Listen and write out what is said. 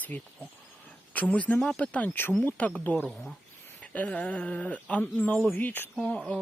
Світло. Чомусь нема питань, чому так дорого. Аналогічно.